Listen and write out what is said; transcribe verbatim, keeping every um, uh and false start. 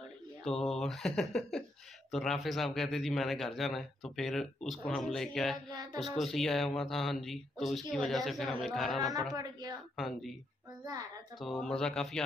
तो तो राफे साहब कहते जी मैंने घर जाना है, तो फिर उसको हम लेके आए, उसको सी आया हुआ था। हाँ जी, तो इसकी वजह से फिर हमें घर आना पड़ा। हाँ जी, तो मज़ा काफ़ी।